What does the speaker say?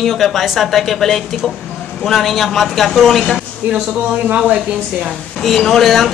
Niño que padece ataque epiléptico, una niña asmática crónica y los otros dos irmãos de 15 años. Y no le dan.